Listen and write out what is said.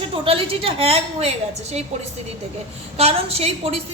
টোটালিটিটা hang হয়ে গেছে সেই পরিস্থিতি থেকে, কারণ সেই পরিস্থিতি।